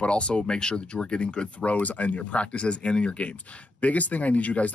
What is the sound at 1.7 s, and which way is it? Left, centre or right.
Speech, left.